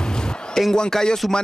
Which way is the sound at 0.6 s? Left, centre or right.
Centre.